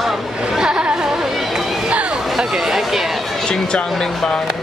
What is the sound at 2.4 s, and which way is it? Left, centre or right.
Chatter, centre.